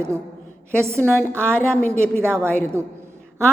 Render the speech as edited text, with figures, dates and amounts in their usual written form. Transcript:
Hezron ആരാമിന്റെ പിതാവായിരുന്നു.